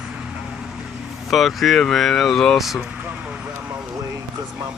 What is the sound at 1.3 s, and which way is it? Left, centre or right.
Speech, centre.